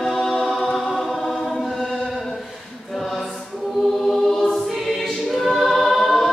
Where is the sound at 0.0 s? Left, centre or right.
Centre.